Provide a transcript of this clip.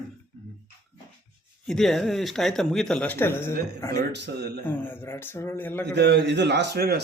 ಇದೇ ಇಷ್ಟ ಆಯ್ತಾ? ಮುಗೀತಲ್ಲ, ಅಷ್ಟೇ ಅಲ್ಲ ಸರ್? ಬರ್ಡ್ಸ್ ಅದೆಲ್ಲ. ಹ್ಞೂ, ಬರ್ಡ್ಸ್ಗಳು ಎಲ್ಲ ಕಡೆ. ಇದು ಲಾಸ್ ವೇಗಸ್.